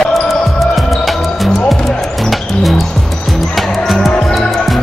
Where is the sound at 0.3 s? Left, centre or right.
Centre.